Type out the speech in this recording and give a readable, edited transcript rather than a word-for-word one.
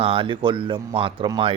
4 കൊല്ലം മാത്രമായി.